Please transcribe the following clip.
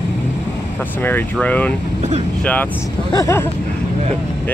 Customary drone shots.